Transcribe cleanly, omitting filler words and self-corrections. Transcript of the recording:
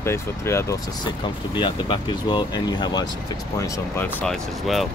Space for three adults to sit comfortably at the back as well, and you have ISOFIX points on both sides as well.